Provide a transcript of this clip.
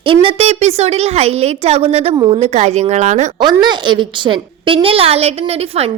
ഇന്നത്തെ എപ്പിസോഡിൽ ഹൈലൈറ്റ് ആകുന്നത് മൂന്ന് കാര്യങ്ങളാണ്. ഒന്ന്, എവിക്ഷൻ. പിന്നെ ലാലേട്ടൻ ഒരു ഫൺ.